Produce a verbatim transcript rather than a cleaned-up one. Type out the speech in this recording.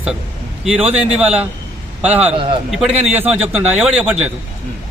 ఈ రోజు ఏంది ఇవాళ పదహారు. ఇప్పటికైనా చేస్తామని చెప్తున్నా, ఎవరు చెప్పట్లేదు.